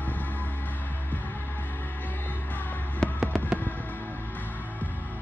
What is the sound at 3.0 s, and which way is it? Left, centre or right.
Fireworks, centre.